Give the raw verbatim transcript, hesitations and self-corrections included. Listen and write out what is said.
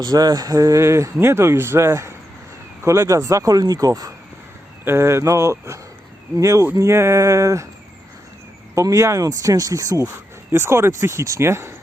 Że yy, nie dość, że kolega Zakolnikow, yy, no nie, nie pomijając ciężkich słów, jest chory psychicznie.